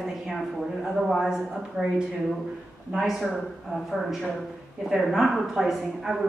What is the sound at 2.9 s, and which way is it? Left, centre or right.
A woman's voice, centre.